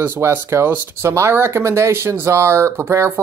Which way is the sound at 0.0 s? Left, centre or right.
Right.